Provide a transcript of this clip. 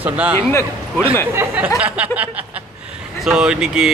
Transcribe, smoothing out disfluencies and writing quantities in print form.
சொன்னா என்ன கொடுமை. ஸோ இன்னைக்கு.